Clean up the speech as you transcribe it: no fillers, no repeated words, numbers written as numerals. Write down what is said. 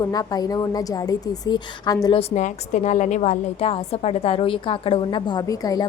ఉన్న పైన ఉన్న జాడీ తీసి అందులో స్నాక్స్ తినాలని వాళ్ళైతే ఆశపడతారు. ఇక అక్కడ ఉన్న బాబీ కైలా.